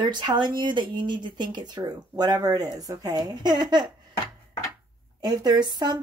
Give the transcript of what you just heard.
They're telling you that you need to think it through, whatever it is, okay? If there's